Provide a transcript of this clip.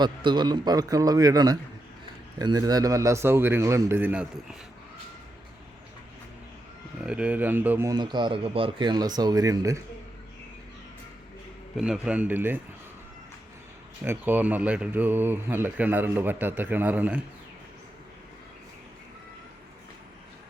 10 കൊല്ലം പഴക്കമുള്ള വീടാണ്. എന്നിരുന്നാലും എല്ലാ സൗകര്യങ്ങളുണ്ട് ഇതിനകത്ത്. ഒരു 2-3 കാറൊക്കെ പാർക്ക് ചെയ്യാനുള്ള സൗകര്യമുണ്ട്. പിന്നെ ഫ്രണ്ടിൽ കോർണറിലായിട്ടൊരു നല്ല കിണറുണ്ട്, പറ്റാത്ത കിണറാണ്.